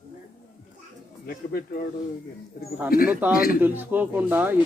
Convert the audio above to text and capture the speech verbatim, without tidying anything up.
లెక్క పెట్టేవాడు. తన్ను తాను తెలుసుకోకుండా.